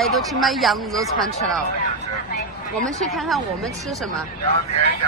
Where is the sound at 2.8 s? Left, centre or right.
Centre.